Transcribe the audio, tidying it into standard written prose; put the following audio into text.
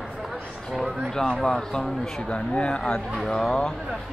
خب اینجا انواع اقسام نوشیدنی، ادویه.